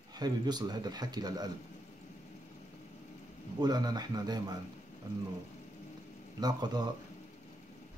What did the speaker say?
حابب يوصل هذا الحكي للقلب. بقول أنا نحن دايما أنه لا قضاء.